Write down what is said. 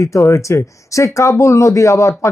হয়েছে। সেই কাবুল নদী আবার।